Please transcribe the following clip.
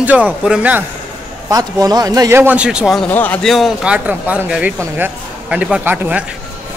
கொஞ்சம் பொறுமையாக பார்த்து போகணும். இன்னும் A1 sheets வாங்கணும், அதையும் காட்டுறேன் பாருங்கள், வெயிட் பண்ணுங்கள், கண்டிப்பாக காட்டுவேன்.